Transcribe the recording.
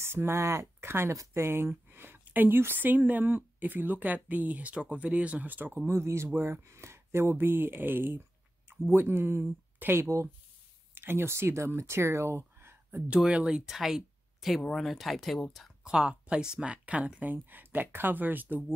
Mat kind of thing. And you've seen them if you look at the historical videos and historical movies where there will be a wooden table and you'll see the material doily type table runner type tablecloth placemat kind of thing that covers the